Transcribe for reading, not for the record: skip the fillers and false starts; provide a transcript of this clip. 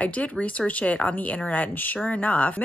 I did research it on the internet, and sure enough,